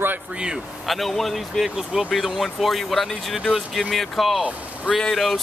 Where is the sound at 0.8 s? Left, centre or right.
Centre.